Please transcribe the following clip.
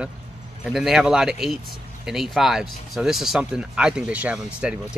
And then they have a lot of 8s and 8.5s. So this is something I think they should have on steady rotation.